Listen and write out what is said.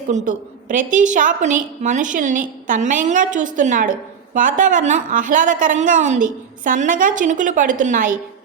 కుంటూ ప్రతి షాపుని, మనుషుల్ని తన్మయంగా చూస్తున్నాడు. వాతావరణం ఆహ్లాదకరంగా ఉంది. సన్నగా చినుకులు పడుతున్నాయి.